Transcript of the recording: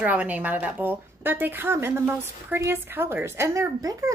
Draw a name out of that bowl, but they come in the most prettiest colors, and they're bigger.